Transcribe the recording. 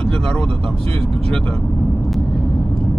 Для народа, там все из бюджета.